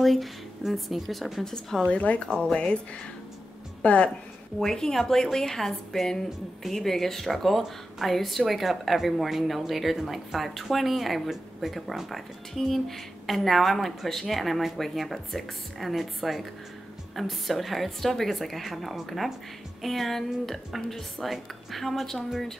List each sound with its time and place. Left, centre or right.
0.0 s speech: centre
1.4 s a woman's voice: centre
1.9 s speech: left
3.8 s speech: left
4.6 s a woman's voice: centre